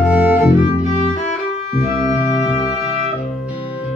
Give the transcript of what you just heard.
(no speech)